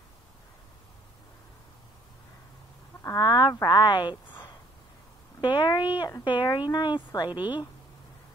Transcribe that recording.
All right. Very, very nice, lady.